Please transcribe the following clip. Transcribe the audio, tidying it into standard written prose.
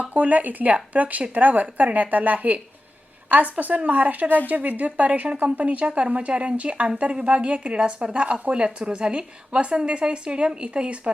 अकोला इथल्या प्रक्षेत्रावर करण्यात आला आहे. आजपासून महाराष्ट्र राज्य विद्युत पारेषण कंपनीच्या कर्मचाऱ्यांची आंतरविभागीय क्रीडा स्पर्धा अकोल्यात सुरू झाली. वसंत देसाई स्टेडियम इथं ही स्पर्धा.